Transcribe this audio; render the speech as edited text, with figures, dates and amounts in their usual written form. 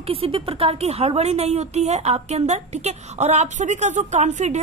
किसी भी प्रकार की हड़बड़ी नहीं होती है आपके अंदर, ठीक है। और आप सभी का जो कॉन्फिडेंस।